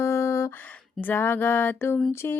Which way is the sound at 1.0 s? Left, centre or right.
Left.